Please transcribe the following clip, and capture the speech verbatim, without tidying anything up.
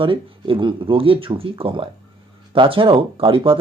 করে এবং রোগের ঝুঁকি কমায়। তাছাড়াও কারি পাতা।